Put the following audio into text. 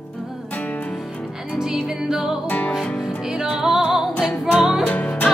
And even though it all went wrong,